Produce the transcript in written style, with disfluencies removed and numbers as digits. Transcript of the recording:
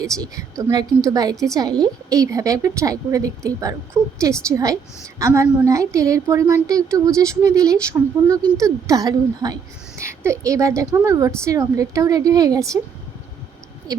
দিয়েছি। তোমরা কিন্তু বাড়িতে চাইলে এইভাবে একবার ট্রাই করে দেখতেই পারো, খুব টেস্টি হয়। আমার মনে হয় তেলের পরিমাণটা একটু বুঝে শুনে দিলেই সম্পূর্ণ কিন্তু দারুণ হয়। তো এবার দেখো আমার ওটসের অমলেটটাও রেডি হয়ে গেছে।